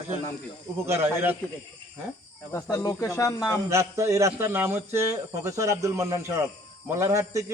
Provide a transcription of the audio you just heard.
উপকার হয়। হ্যাঁ, রাস্তার লোকেশন নাম? এই রাস্তার নাম হচ্ছে প্রফেসর আব্দুল মান্নান সড়ক, মোল্লারহাট থেকে।